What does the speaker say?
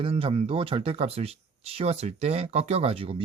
점도 절대값을 씌웠을 때 꺾여가지고.